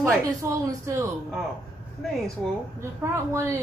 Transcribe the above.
A little bit swollen still. Oh, they ain't swole. The front one.